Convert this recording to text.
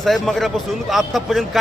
साहेब मगरापासून आतापर्यंत.